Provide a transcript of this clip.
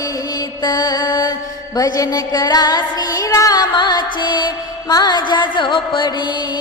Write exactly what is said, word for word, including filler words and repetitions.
भजन करा श्रीरामाचे माझ्या झोपडीत.